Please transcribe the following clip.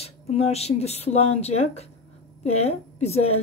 Bunlar şimdi sulanacak ve güzel.